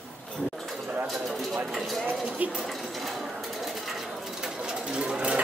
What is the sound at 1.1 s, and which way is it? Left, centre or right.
Speech, centre.